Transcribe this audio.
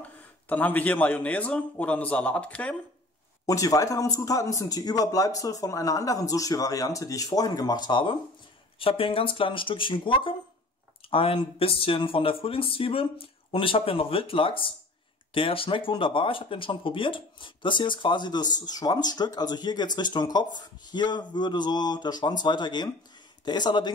Dann haben wir hier Mayonnaise oder eine Salatcreme. Und die weiteren Zutaten sind die Überbleibsel von einer anderen Sushi-Variante, die ich vorhin gemacht habe. Ich habe hier ein ganz kleines Stückchen Gurke, ein bisschen von der Frühlingszwiebel und ich habe hier noch Wildlachs. Der schmeckt wunderbar, ich habe den schon probiert. Das hier ist quasi das Schwanzstück, also hier geht's Richtung Kopf. Hier würde so der Schwanz weitergehen. Der ist allerdings